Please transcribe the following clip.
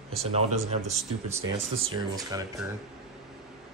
I said now it doesn't have the stupid stance. The steering wheel's kind of turned.